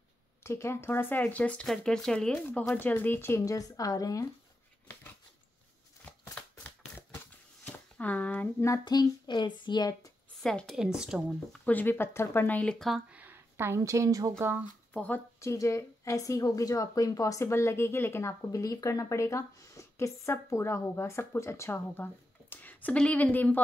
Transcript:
ठीक है, थोड़ा सा एडजस्ट करके चलिए, बहुत जल्दी चेंजेस आ रहे हैं। And nothing is yet set in stone, कुछ भी पत्थर पर नहीं लिखा, टाइम चेंज होगा, बहुत चीज़ें ऐसी होगी जो आपको इम्पॉसिबल लगेगी, लेकिन आपको बिलीव करना पड़ेगा कि सब पूरा होगा, सब कुछ अच्छा होगा। So believe in the